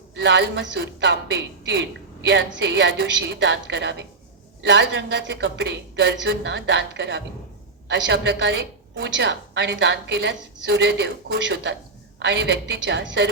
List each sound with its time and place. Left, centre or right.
0.1 s a woman's voice: right